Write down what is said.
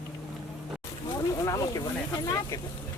น้ำมาเก็บไว้ไหนครับเก็บ